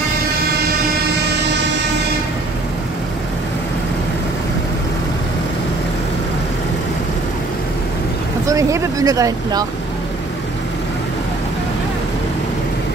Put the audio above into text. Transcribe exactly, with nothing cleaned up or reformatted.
Und so eine Hebebühne da hinten noch.